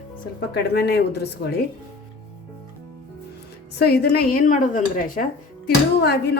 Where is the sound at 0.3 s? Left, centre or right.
Left.